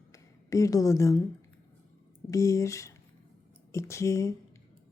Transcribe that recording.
Bir doladım. 1, 2.